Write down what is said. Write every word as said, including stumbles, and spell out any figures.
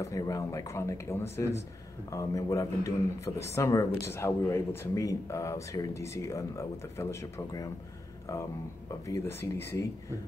Definitely around like chronic illnesses. Mm-hmm. Um, and what I've been doing for the summer, which is how we were able to meet, uh, I was here in D C on, uh, with the fellowship program um, via the C D C. Mm-hmm.